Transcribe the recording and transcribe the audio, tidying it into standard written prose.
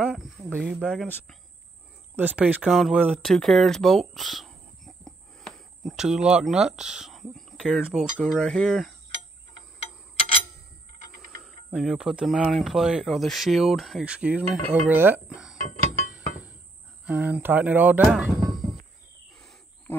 All right, be back in a second. This piece comes with two carriage bolts, two lock nuts. Carriage bolts go right here. Then you'll put the mounting plate, or the shield, excuse me, over that and tighten it all down.